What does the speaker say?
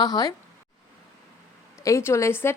হয়। এই চলে এসেছে।